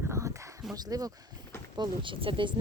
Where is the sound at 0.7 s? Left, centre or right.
Right.